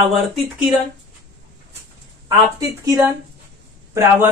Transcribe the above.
परावर्तित किरण, आपतित किरण,